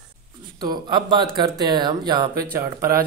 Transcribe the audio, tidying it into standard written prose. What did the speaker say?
तो अब बात करते हैं हम यहाँ पे चार्ट पर आ।